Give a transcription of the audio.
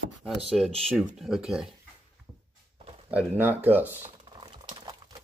I said shoot. Okay. I did not cuss.